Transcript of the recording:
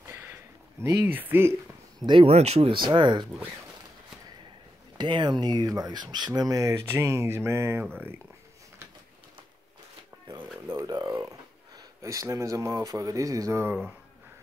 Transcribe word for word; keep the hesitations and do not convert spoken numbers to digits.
These fit. They run true to size, but damn, these like some slim ass jeans, man. Like, I don't know, dog. They slim as a motherfucker. This is uh.